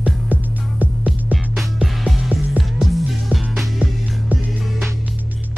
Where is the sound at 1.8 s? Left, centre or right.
Centre.